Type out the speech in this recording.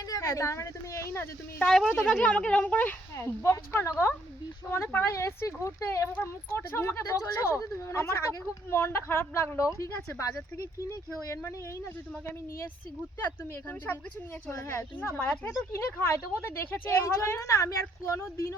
হ্যাঁ, তার মানে তুমি এই না যে তুমি তাই বলে তোমরা কি আমাকে এরকম করে বকছ কেন গো? তোমাদের পাড়ায় এসেছি ঘুরতে, এরকম করে মুখ করছো আমাকে, ঘুরতে চলে বকছো। এসেছো তুমি মনে হচ্ছে আগে আমার তো খুব মনটা খারাপ লাগলো। ঠিক আছে, বাজার থেকে কিনে খেও, এর মানে এই না যে তোমাকে আমি নিয়ে এসেছি ঘুরতে আর তুমি এখান থেকে সবকিছু নিয়ে চলে হ্যাঁ, তুমি না, বাজার থেকে তো কিনে খাই, তবুও তো দেখেছি এভাবে। এই জন্য না আমি আর কোনো দিনও।